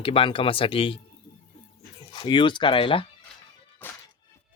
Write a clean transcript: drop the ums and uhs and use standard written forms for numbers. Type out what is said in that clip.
की बांधकामासाठी यूज करायला.